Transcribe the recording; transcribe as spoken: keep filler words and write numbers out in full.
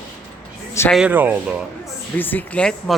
Çayıroğlu, bisiklet.